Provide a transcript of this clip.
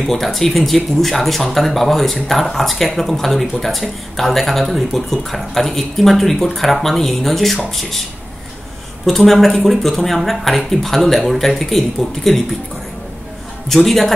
Report আছে, even যে পুরুষ আগে সন্তানের বাবা হয়েছেন তার আজকে একরকম ভালো রিপোর্ট আছে, কাল দেখা গেল রিপোর্ট খুব খারাপ। কাজে একটিমাত্র রিপোর্ট খারাপ মানে এই নয় যে সব শেষ। প্রথমে আমরা কি করি? প্রথমে আমরা আরেকটি ভালো ল্যাবরেটরি থেকে এই রিপোর্টটিকে রিপিট করাই। যদি দেখা